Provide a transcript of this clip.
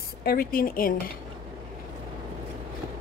Everything in.